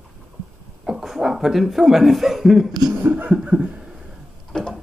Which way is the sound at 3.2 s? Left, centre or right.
Right.